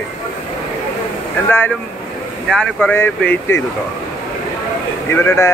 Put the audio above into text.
എന്തായാലും ഞാൻ കുറേ വെയിറ്റ് ചെയ്തു കേട്ടോ ഇവരുടെ.